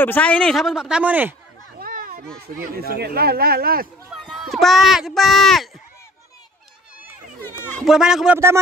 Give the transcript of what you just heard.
Bersaing ni, siapa tempat pertama ni? Sengit, sengit, las, las, las. Cepat, cepat. Kumpulan mana kumpulan pertama?